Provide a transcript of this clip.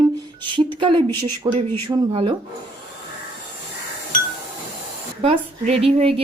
শীতকালে বিশেষ করে ভীষণ ভালো। বাস রেডি হয়ে।